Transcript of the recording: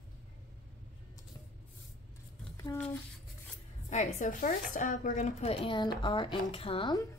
All right, so first up, we're gonna put in our income.